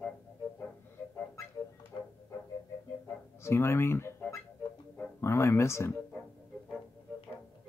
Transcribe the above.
See what I mean? What am I missing?